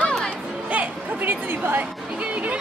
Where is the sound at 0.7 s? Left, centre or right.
Right.